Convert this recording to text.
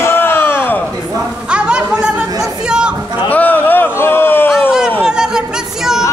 ¡Abajo la represión! ¡Abajo! ¡Abajo la represión!